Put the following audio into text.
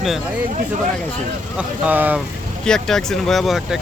এই কিছুক্ষণ আগে। কি একটা অ্যাক্সিডেন্ট, ভয়াবহ একটা।